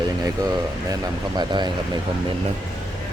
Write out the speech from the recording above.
ยังไงก็แนะนำเข้ามาได้นะครับในคอมเมนต์นะ